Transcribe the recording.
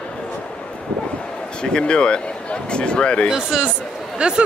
She can do it. She's ready. This is